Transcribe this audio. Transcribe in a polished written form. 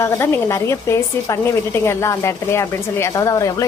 தான் நீங்கள் நிறைய பேசி பண்ணி விட்டுட்டீங்கல்ல அந்த இடத்துலயே அப்படின்னு சொல்லி, அதாவது அவர் எவ்வளோ